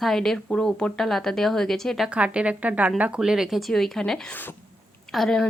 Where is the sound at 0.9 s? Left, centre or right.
Centre.